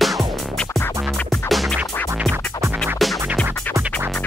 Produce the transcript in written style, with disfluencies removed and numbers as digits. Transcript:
(no speech)